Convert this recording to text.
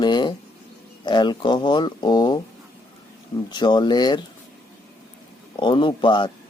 Alcohol ও জলের অনুপাত।